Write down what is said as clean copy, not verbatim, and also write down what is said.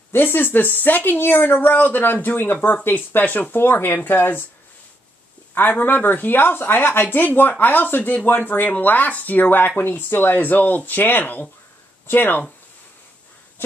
This is the second year in a row that I'm doing a birthday special for him, because I remember he also I also did one for him last year back when he still had his old channel.